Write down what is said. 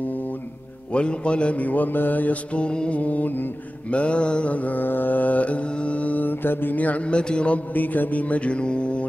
والقلم وما يسطرون. ما أنت بنعمة ربك بمجنون.